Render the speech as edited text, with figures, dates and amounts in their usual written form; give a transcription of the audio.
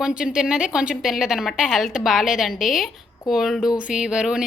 కొంచెం తిన్నది, కొంచెం తినలేదనమాట. హెల్త్ బాగాలేదండి, కోల్డ్ ఫీవరు.